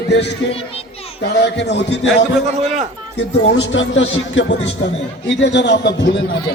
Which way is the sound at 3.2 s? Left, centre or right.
Left.